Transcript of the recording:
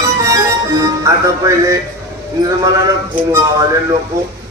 आता पहिले निर्मलाना फोन व्हावाले नको.